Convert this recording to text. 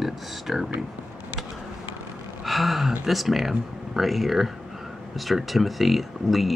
Disturbing. This man right here, Mr. Timothy Lee.